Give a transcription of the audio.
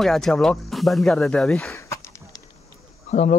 आज का ब्लॉग बंद कर देते हैं अभी। और हम लोग।